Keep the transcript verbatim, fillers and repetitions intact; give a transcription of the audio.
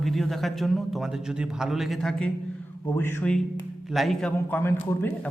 Video দেখার জন্য। তোমাদের যদি ভালো লেগে থাকে, অবশ্যই লাইক এবং কমেন্ট করবে।